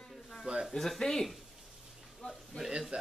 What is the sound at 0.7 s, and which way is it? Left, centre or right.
Speech, centre.